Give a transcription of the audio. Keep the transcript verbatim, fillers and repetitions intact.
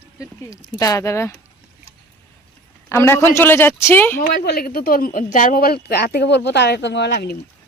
দাঁড়া দাঁড়া, আমরা এখন চলে যাচ্ছি। মোবাইল বলে কিন্তু তোর যার মোবাইল হাত থেকে পড়বো তার একটা মোবাইল আমি নিব।